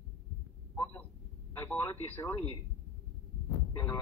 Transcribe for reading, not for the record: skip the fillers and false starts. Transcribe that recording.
I found it easily in the